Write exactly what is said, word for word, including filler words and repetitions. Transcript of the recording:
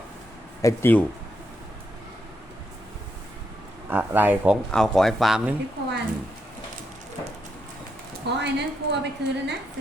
ไอ้ติว อะไรของเอาของไอ้ฟาร์มนี่ ทิพวรรณ ของไอ้นั้นครัวไปคืนแล้วนะ